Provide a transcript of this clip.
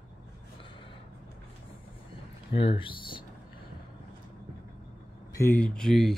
Here's PG.